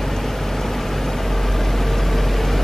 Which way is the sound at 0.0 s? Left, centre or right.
Centre.